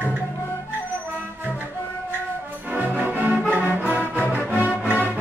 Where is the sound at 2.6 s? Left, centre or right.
Right.